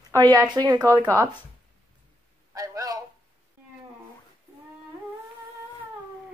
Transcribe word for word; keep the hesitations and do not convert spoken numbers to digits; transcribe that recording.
Are you actually gonna call the cops? I will.